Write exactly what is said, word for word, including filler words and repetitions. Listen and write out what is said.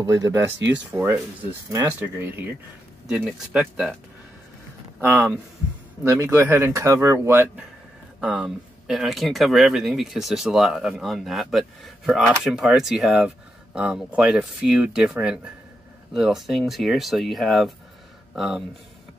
The best use for it is this Master Grade here. Didn't expect that. Um, let me go ahead and cover what, um, and I can't cover everything because there's a lot on, on that, but for option parts you have um, quite a few different little things here. So you have um,